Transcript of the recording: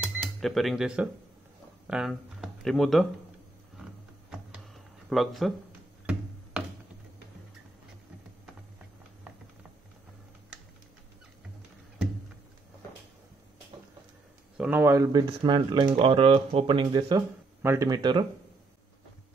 Repairing this and remove the plugs. So now I will be dismantling or opening this multimeter.